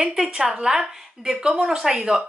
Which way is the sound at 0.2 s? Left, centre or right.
Right.